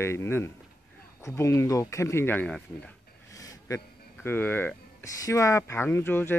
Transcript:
있는 구봉도 캠핑장에 왔습니다. 그 시와 방조제.